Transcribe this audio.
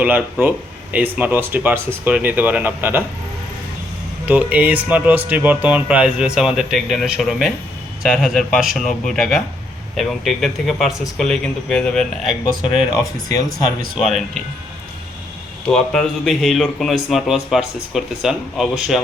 Solar pro এই smart ওয়াচটি purchase করে নিতে পারেন আপনারা। তো এই স্মার্ট ওয়াচটির বর্তমান প্রাইস রয়েছে আমাদের টেকডেনের শোরুমে 4590 টাকা এবং টেকডেন থেকে পারচেস করলে কিন্তু পেয়ে যাবেন এক বছরের official service warranty. তো আপনারা যদি হেইলোর কোনো smart watch purchase করতে চান, অবশ্যই।